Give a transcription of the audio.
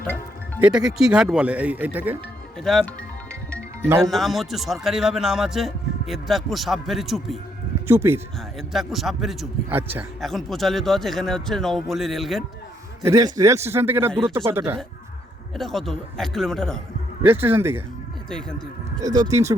এটাকে কি ঘাট বলে এটাকে? এটার নাম হচ্ছে, সরকারিভাবে নাম আছে এদ্রাকপুর সাপফেরি চুপি। চুপির। হ্যাঁ, এদ্রাকপুর সাপফেরি চুপি। আচ্ছা। এখন প্রচলিত আছে। এখানে হচ্ছে Nabapalli rail gate. Rail station থেকে এটা দূরত্ব কতটা? এটা কত, 1 কিলোমিটার হবে। রেল স্টেশন থেকে? এই তো এখান থেকে। এই তো 300।